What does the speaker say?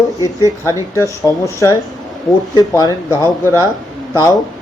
এতে খানিকটা সমস্যায় পড়তে পারেন গ্রাহকরা, তাও।